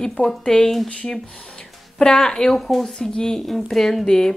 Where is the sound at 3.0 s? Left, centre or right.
Left.